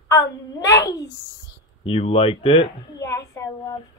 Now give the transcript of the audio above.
Amazing. You liked it? Yes, I loved